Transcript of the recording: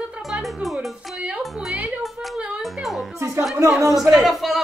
Trabalho duro. Foi eu com ele ou foi o Leão e o Terror? Você escapou. Não, peraí.